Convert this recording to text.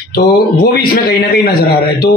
तो वो भी इसमें कहीं ना कहीं नजर आ रहा है। तो।